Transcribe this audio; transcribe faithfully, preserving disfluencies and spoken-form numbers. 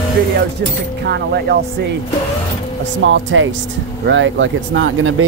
Videos just to kind of let y'all see a small taste, right? Like it's not gonna be.